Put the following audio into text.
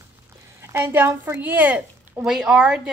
And don't forget, we are